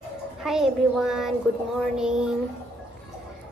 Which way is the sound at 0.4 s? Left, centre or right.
Centre.